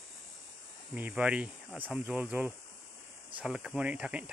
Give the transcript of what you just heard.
Mibari a·sam joljol salgimik neng·tak neng·tak.